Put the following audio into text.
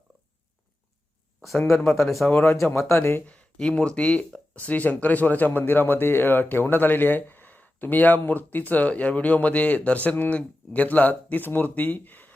संगनमताने, सर्वांच्या मताने ही मूर्ती श्री शंकरेश्वराच्या मंदिरामध्ये ठेवण्यात आलेली आहे. तुम्ही या मूर्तीचं या व्हिडिओमध्ये दर्शन घेतला, तीच मूर्ती.